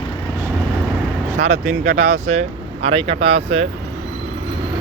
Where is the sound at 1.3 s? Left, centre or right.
Right.